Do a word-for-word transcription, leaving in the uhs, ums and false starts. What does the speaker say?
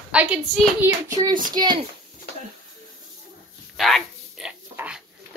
I can see your true skin.